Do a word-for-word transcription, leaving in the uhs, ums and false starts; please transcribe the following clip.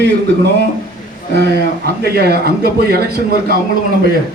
இருந்துக்கணும். அங்கே அங்கே போய் எலெக்ஷன் ஒர்க் அவங்களும் நம்ம.